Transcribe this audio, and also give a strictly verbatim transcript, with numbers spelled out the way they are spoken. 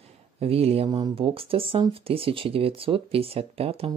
Вильямом Бокстесом в тысяча девятьсот пятьдесят пятом.